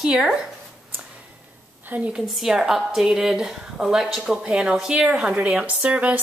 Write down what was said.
Here, and you can see our updated electrical panel here, 100 amp service.